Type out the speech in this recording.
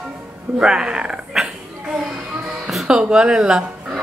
Rawr. Oh, guarda.